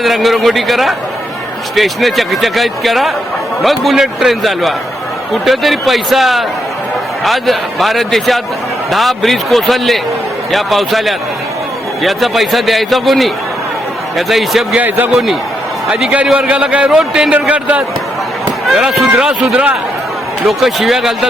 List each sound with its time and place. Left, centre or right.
0.0 s speech: centre
14.8 s a man's voice: right
15.9 s a man's voice: centre
18.4 s run: centre
19.2 s a man's voice: centre